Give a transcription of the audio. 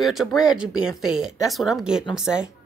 Spiritual bread you being fed. That's what I'm getting them say.